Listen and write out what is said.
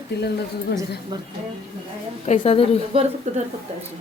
कैसा धरू? बरं, फक्त धर, फक्त अशी.